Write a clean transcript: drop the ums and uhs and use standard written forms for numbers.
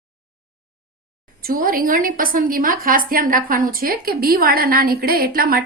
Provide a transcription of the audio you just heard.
જુઓ, રીંગણની પસંદગીમાં ખાસ ધ્યાન રાખવાનું છે કે બી વાળા ના નીકળે એટલા માટે.